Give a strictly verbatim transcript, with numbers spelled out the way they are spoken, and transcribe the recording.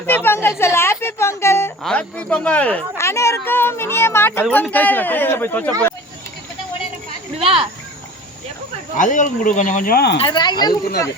Happy Pongal சொல்ல, happy Pongal. Happy Pongal. அனைவருக்கும் இனிய மாட்டு பொங்கல். அதுகளுக்கும் கொடு கொஞ்சம் கொஞ்சம். அது.